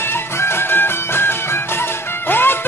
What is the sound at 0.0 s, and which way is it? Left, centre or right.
Music, left.